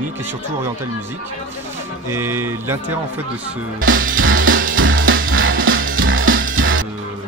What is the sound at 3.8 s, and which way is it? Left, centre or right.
Music, right.